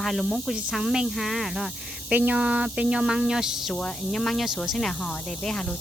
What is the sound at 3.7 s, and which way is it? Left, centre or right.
Speech, centre.